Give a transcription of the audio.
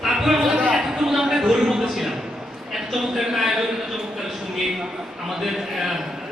তারপরে আমাদের এতক্ষণ আমরা ঘোরের মধ্যে ছিলাম, এত চমৎকার একটা আয়োজন, এত চমৎকার সঙ্গীত আমাদের।